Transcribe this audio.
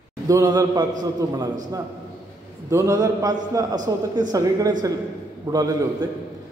2005चं तू म्हणालास ना, 2005ला असं होतं की सगळीकडेच बुडालेले होते.